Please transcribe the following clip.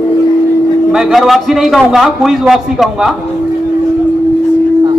मैं घर वापसी नहीं कहूंगा, क्विज वापसी कहूंगा।